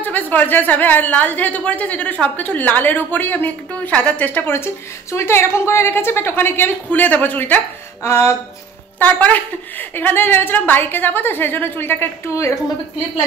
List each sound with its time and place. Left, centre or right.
0.0 s a woman's voice: left
4.5 s a woman's voice: left
9.0 s a woman's voice: left
12.3 s a woman's voice: left